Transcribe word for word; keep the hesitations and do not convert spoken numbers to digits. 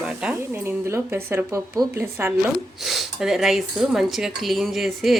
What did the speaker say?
నేను ఇందులో పెసరపప్పు ప్లస్ అన్నం, అదే రైస్ మంచిగా క్లీన్ చేసి.